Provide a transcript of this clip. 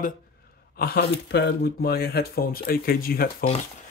I had it paired with my headphones, AKG headphones.